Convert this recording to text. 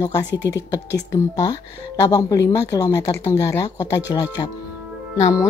Lokasi titik percis gempa 85 km tenggara kota Cilacap. Namun